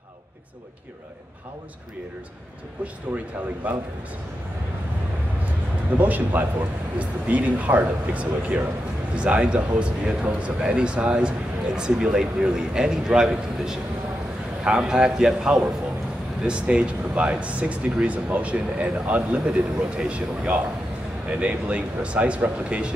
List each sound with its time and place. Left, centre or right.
3.6 s speech: right
5.4 s a man's voice: right